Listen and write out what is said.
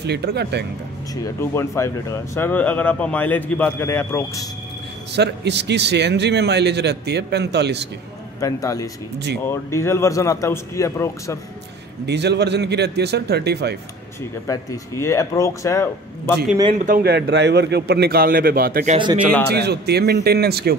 Litre का tank है। ठीक है, 2.5 लीटर है। सर अगर आप माइलेज की बात करें अप्रोक्स? सर इसकी CNG में माइलेज रहती है 45 की। 45 की जी। और डीजल वर्जन आता है उसकी approx sir? Diesel version की रहती है सर 35। ठीक है, 35 की। ये अप्रोक्स है। बाकी मेन बताऊं क्या है, ड्राइवर के ऊपर निकालने पे बात है, कैसे चला रहा है। चीज होती है मेंटेनेंस के।